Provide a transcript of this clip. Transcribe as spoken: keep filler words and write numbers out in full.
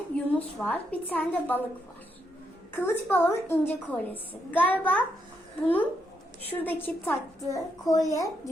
Yunus var. Bir tane de balık var. Kılıç balığın ince kolyesi. Galiba bunun şuradaki taktığı kolye.